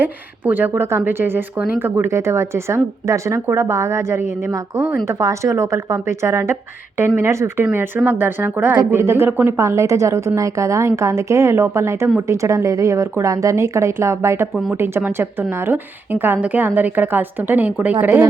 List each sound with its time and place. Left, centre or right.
0.0 s speech: right
0.7 s a woman's voice: right